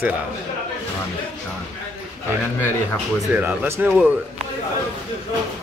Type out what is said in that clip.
سير على كاين المليح أخويا. سير على شنو هو؟